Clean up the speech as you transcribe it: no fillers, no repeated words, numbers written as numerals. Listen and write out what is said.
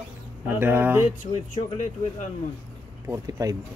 Ada Dates with chocolate with almond. 45.